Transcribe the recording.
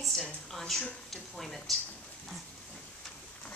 Kingston on troop deployment.